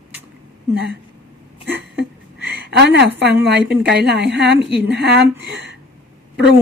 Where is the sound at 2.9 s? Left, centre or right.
Right.